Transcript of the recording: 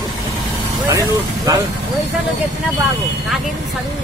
అరే నువ్వు వయసులో చెప్పినా బాగు, నాకేం చదువు.